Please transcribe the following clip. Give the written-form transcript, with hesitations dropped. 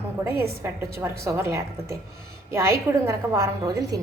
కూడా వేసి పెట్టచ్చు వారికి షుగర్ లేకపోతే. ఈ ఆయికుడు కనుక వారం రోజులు.